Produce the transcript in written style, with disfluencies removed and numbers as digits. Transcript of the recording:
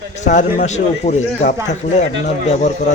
4 মাসের উপরে গাব থাকলে আপনার ব্যবহার করা।